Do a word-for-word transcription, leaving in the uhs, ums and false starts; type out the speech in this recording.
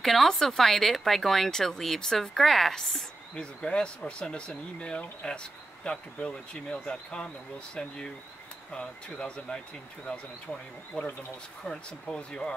You can also find it by going to Leaves of Grass. Leaves of Grass, or send us an email, ask Doctor Bill at gmail dot com, and we'll send you uh, two thousand nineteen, two thousand twenty, what are the most current symposia.